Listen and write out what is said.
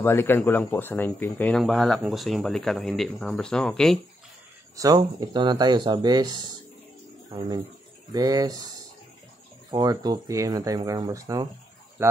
Balikan ko lang po sa 9 PM. Kayo nang bahala kung gusto niyo balikan o hindi, mga numbers, no? Okay? So, ito na tayo sa best, I mean, best 4 2 PM na tayo, mga numbers, no?